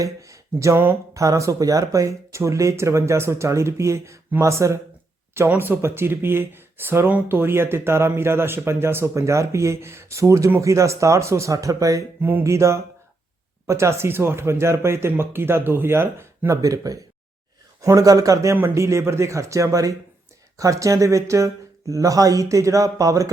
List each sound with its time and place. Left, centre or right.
0.0 s speech: right
5.5 s speech: right